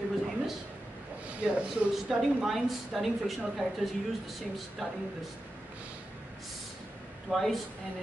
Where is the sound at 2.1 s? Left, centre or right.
Centre.